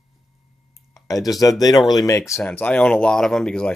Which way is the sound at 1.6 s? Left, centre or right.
Left.